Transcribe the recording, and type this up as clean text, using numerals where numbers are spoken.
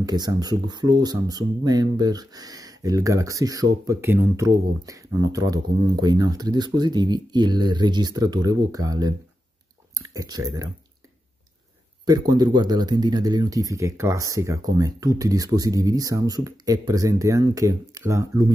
Samsung Flow, Samsung Member, il Galaxy Shop, che non trovo, non ho trovato comunque in altri dispositivi, il registratore vocale, eccetera. Per quanto riguarda la tendina delle notifiche classica, come tutti i dispositivi di Samsung, è presente anche la luminosità.